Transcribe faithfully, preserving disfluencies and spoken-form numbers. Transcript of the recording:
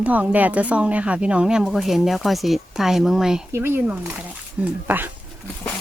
ทองแดดจะส่องเนี่ยค่ะ พี่น้องเนี่ยบ่ก็เห็นเดี๋ยวก็สิถ่ายให้เมืองใหม่ พี่มายืนมองนี่ก็ได้ อืมไปะ